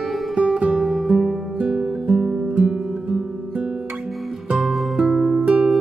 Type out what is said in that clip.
(no speech)